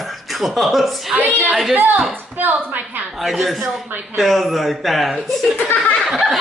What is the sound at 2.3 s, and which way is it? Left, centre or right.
Speech, right.